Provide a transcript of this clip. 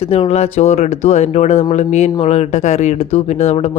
ഇതിനുള്ള ചോറെടുത്തു. അതിന്റെ കൂടെ നമ്മൾ മീൻ മുളകിട്ട കറി എടുത്തു. പിന്നെ നമ്മുടെ.